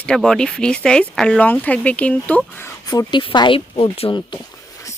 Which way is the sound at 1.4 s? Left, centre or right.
Left.